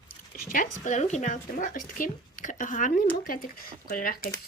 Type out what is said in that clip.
Ще з подарунків я отримала ось такий гарний букетик в кольорах.